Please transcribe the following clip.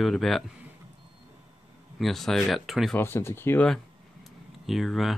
At about, I'm going to say about 25 cents a kilo. You're